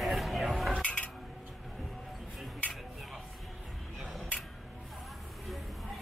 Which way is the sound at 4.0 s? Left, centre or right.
Centre.